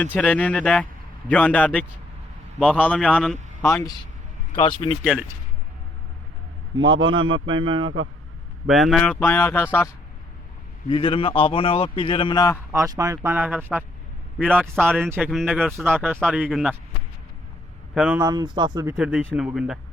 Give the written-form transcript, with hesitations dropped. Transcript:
Trenini de gönderdik. Bakalım yarın hangi kaç binlik gelecek. Abone olmayı, beğenmeyi unutmayın arkadaşlar. Bildirimi abone olup bildirimini açmayı unutmayın arkadaşlar. Bir dahaki sahnenin çekiminde görüşürüz arkadaşlar. İyi günler. Peronların ustası bitirdi işini bugün de.